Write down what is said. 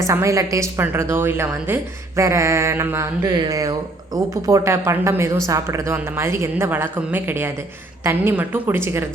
சமையலை டேஸ்ட் பண்ணுறதோ இல்லை வந்து வேறு நம்ம வந்து உப்பு போட்ட பண்டம் எதுவும் சாப்பிட்றதோ அந்த மாதிரி எந்த வழக்கமுமே கிடையாது. தண்ணி மட்டும் குடிச்சிக்கிறது.